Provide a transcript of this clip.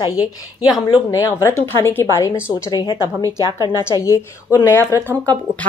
चाहिए, या हम लोग नया व्रत उठाने के बारे में सोच रहे हैं तब हमें क्या करना चाहिए और नया व्रत हम कब उठा।